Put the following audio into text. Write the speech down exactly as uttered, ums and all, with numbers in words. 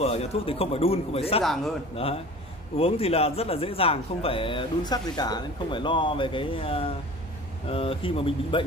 Ở nhà thuốc thì không phải đun, không phải sắc. dễ Dàng hơn. Đấy. Uống thì là rất là dễ dàng, không phải đun sắc gì cả, nên không phải lo về cái uh, khi mà mình bị bệnh.